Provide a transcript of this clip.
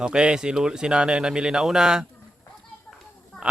Okay, si nanay ang namili na una.